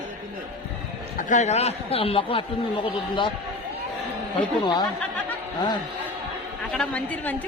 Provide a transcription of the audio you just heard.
అక్క ఇక్కడ ముఖం ఎట్టుంది? ముఖం చూస్తుందా? కడుక్కున్నావా? అక్కడ మంచి మంచి.